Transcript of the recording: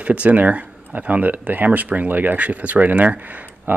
Fits in there. I found that the hammer spring leg actually fits right in there.